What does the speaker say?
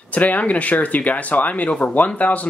Today I'm going to share with you guys how I made over $1,000